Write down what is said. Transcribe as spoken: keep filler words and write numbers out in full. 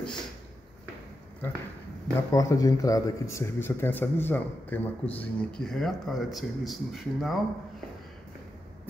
Tá? Da porta de entrada aqui de serviço tem essa visão. Tem uma cozinha aqui reta, área de serviço no final.